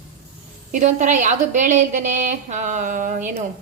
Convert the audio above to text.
ಇದೊಂಥರ ಯಾವುದು ಬೇಳೆ ಇಲ್ದೇನೆ ಏನು.